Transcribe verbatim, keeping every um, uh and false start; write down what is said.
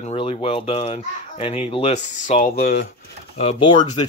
And really well done. And he lists all the uh, boards that